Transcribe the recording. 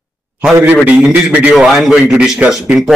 Hi everybody, in this video I am going to discuss important